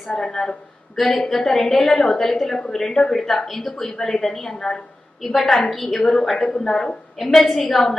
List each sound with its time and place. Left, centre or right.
0.1 s speech: centre
0.9 s a woman's voice: centre
5.2 s a woman's voice: centre
6.0 s a woman's voice: centre
7.2 s a woman's voice: centre